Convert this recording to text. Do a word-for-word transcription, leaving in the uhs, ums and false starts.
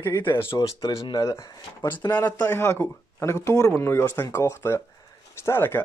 Itse suosittelisin näitä. Paitsi että nää näyttää ihan ku, nää on niinku turvonnut jostain kohta ja siis täälläkään.